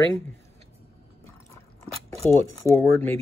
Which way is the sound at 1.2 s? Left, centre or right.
Centre.